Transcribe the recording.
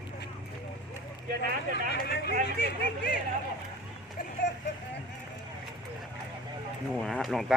นู่นนะฮะหลวงตา